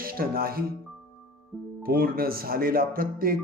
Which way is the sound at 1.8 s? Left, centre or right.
Right.